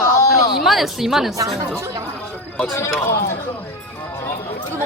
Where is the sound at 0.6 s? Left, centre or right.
Centre.